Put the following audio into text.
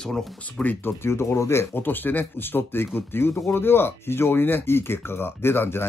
そのスプリットっていうところで落としてね、打ち取っていくっていうところでは、非常にね、いい結果が出たんじゃない。